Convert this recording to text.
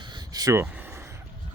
Все.